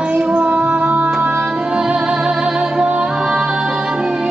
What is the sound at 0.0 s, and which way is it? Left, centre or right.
Music, centre.